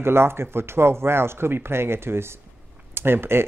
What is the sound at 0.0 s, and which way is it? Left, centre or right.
Speech, right.